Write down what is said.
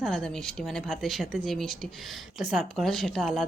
আলাদা মিষ্টি, মানে ভাতের সাথে যে মিষ্টিটা সার্ভ করা হয় সেটা আলাদা।